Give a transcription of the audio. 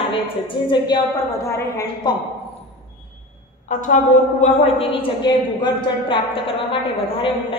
આવે છે. જે જગ્યા ઉપર વધારે હેન્ડપંપ અથવા બોર કૂવા હોય તેવી જગ્યાએ ભૂગર્ભ જળ પ્રાપ્ત કરવા માટે વધારે ઊંડાઈ.